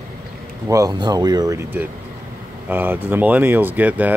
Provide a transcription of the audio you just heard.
Well, no, we already did. Do the millennials get that?